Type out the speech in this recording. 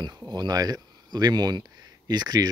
Onaj limun iskrižen.